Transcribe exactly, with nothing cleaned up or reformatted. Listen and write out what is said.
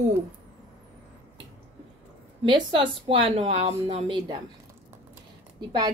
Men sòs pwa nwa m nan, medam. Li pa.